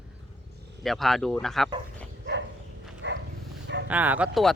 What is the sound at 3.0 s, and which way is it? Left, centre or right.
Dog, right.